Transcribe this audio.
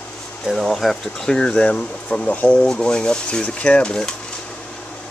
And I'll have to clear them from the hole going up through the cabinet.